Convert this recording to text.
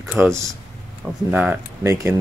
Because of not making.